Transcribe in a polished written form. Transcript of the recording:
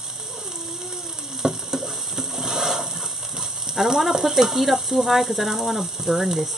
I don't want to put the heat up too high because I don't want to burn this.